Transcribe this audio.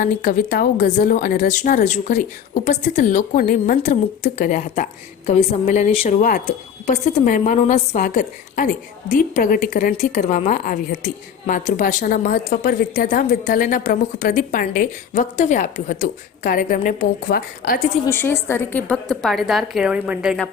કવિતાઓ, ગઝલો અને રચના રજૂ કરી ઉપસ્થિત લોકોને મંત્રમુગ્ધ કર્યા હતા. કવિ સંમેલનની શરૂઆત ઉપસ્થિત મહેમાનોના સ્વાગત અને દીપ પ્રગટીકરણથી કરવામાં આવી હતી. માતૃભાષાના મહત્વ પર વિદ્યાધામ વિદ્યાલયના પ્રમુખ પ્રદીપ પાંડે વક્તવ્ય આપ્યું હતું. કાર્યક્રમને પોખવા અતિથિ વિશેષ તરીકે ભક્ત પાટીદાર કેળવણી મંડળના